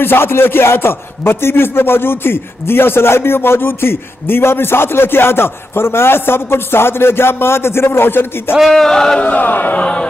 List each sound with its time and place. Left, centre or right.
0.0 s speech: left
8.5 s a sound: centre
9.2 s speech: left
9.8 s music: left